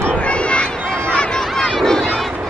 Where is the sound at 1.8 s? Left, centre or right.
Centre.